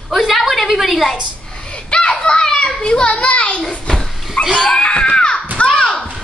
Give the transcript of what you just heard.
Or is that what everybody likes? That's what everyone likes! Yeah! Oh!